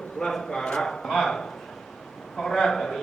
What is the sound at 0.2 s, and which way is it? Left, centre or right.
A man's voice, centre.